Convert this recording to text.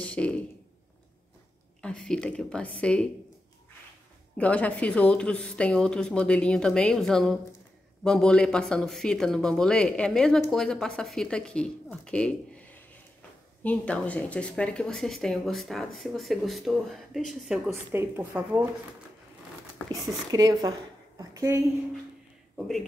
Achei a fita que eu passei. Igual eu já fiz outros, tem outros modelinhos também, usando bambolê, passando fita no bambolê. É a mesma coisa, passa fita aqui, ok? Então, gente, eu espero que vocês tenham gostado. Se você gostou, deixa seu gostei, por favor. E se inscreva, ok? Obrigada.